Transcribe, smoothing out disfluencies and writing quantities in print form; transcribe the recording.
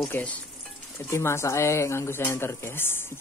Guys. Jadi masake nganggo senter, guys.